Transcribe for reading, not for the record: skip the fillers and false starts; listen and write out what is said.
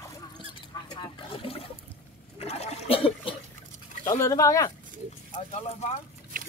Cho lợn nó vào nhá. Cho lợn vào.